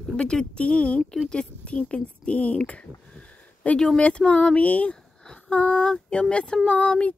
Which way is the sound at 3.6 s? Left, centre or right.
Left.